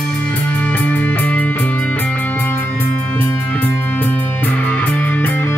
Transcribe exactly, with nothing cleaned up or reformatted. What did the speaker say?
(no speech)